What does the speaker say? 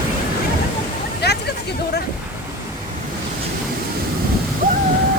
Ya, chika chika dora.